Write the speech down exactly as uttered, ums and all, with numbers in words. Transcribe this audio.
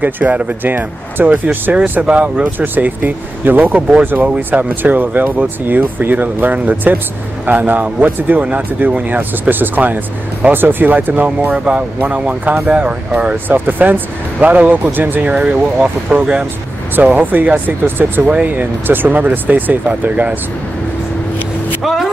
Get you out of a jam. So if you're serious about realtor safety, your local boards will always have material available to you for you to learn the tips on uh, what to do and not to do when you have suspicious clients. Also, if you'd like to know more about one-on-one combat or, or self-defense, a lot of local gyms in your area will offer programs. So hopefully you guys take those tips away, and just remember to stay safe out there, guys.